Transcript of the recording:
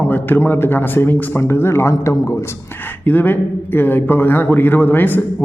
அவங்க திருமணத்துக்கான சேவிங்ஸ் பண்ணுறது long term goals. இதுவே இப்போ எனக்கு ஒரு 20 வயசு.